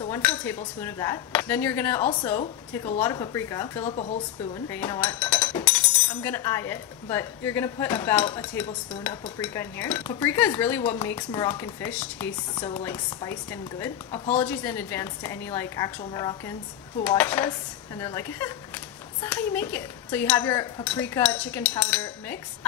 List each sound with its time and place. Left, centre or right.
0.0 s speech: centre
3.8 s speech: centre
4.6 s speech: centre